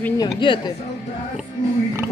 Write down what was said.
Где ты?